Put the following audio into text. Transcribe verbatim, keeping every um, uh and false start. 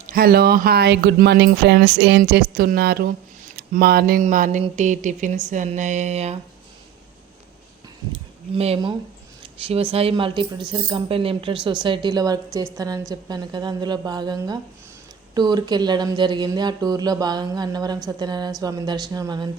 Hello hi good morning friends, ఏం చేస్తున్నారు? Morning morning tea tiffins అన్నయ్య. మేము Shivasai multi producer company limited సొసైటీలో వర్క్ చేస్తానని చెప్పాను కదా, అందులో భాగంగా టూర్కి వెళ్ళడం జరిగింది. ఆ టూర్లో భాగంగా అన్నవరం సత్యనారాయణ స్వామి దర్శనం.